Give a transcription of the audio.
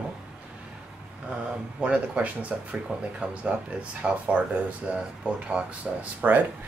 One of the questions that frequently comes up is how far does Botox spread?